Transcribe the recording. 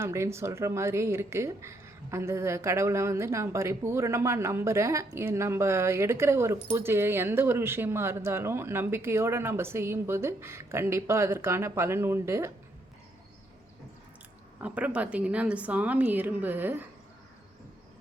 அப்படின்னு சொல்கிற மாதிரியே இருக்குது. அந்த கடவுளை வந்து நான் பரிபூரணமாக நம்புகிறேன். நம்ம எடுக்கிற ஒரு பூஜையை எந்த ஒரு விஷயமா இருந்தாலும் நம்பிக்கையோடு நம்ம செய்யும்போது கண்டிப்பாக அதற்கான பலன் உண்டு. அப்புறம் பார்த்திங்கன்னா அந்த சாமி எறும்பு.